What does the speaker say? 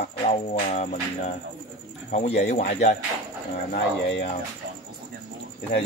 Lâu mình không có về với ngoại chơi, nay về đi theo.